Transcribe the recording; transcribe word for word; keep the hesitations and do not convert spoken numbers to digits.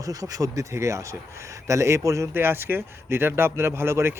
অসুখ সব সর্দি থেকে আসে। তাহলে এই পর্যন্তই আজকে। লিটারটা আপনারা ভালো করে।